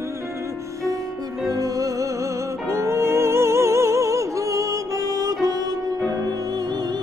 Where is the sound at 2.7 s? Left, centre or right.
Right.